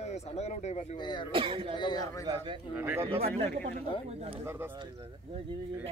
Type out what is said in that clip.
సన్నగానే ఉంటాయి.